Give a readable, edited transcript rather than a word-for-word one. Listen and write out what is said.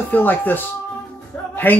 Feel like this hang.